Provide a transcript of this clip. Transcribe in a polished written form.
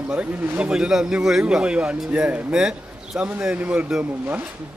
Rek xam nga dina am niveau yi quoi. Niveau yi, waaw, niveau. Yeah, mais Samba Ndéné numéro 2 moom ah.